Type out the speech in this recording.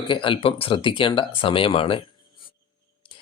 അല്പം ശ്രദ്ധിക്കേണ്ട സമയമാണ്.